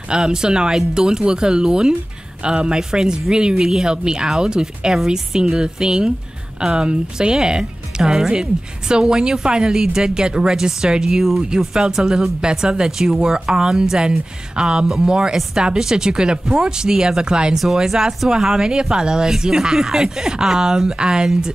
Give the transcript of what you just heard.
So now I don't work alone. My friends really, really help me out with every single thing. So yeah. All right. So when you finally did get registered, you felt a little better that you were armed and more established, that you could approach the other clients who always asked, well, how many followers you have? And